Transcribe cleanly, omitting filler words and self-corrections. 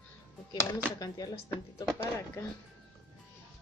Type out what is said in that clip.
Ok, vamos a cantearlas tantito para acá.